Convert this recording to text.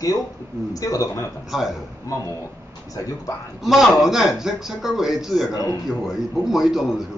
けようかどうか迷ったんですけど、まあもう潔くバーン。まあね、せっかく A2 やから大きい方がいい。僕もいいと思うんですけど。